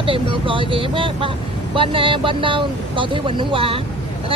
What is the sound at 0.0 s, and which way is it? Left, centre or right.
Speech, centre.